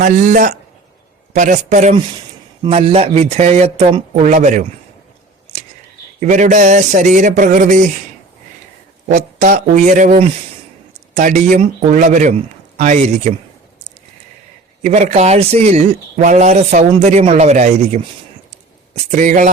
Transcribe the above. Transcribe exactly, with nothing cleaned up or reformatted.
നല്ല പരസ്പരം നല്ല വിധേയത്വം ഉള്ളവരും ഇവരുടെ ശരീരപ്രകൃതി ഒത്ത ഉയരവും തടിയും ഉള്ളവരും ആയിരിക്കും. ഇവർ കാഴ്ചയിൽ വളരെ സൗന്ദര്യമുള്ളവരായിരിക്കും. സ്ത്രീകൾ.